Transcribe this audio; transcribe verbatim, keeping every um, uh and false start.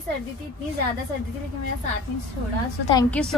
सर्दी थी, इतनी ज़्यादा सर्दी थी, लेकिन मेरा साथ नहीं छोड़ा। So thank you.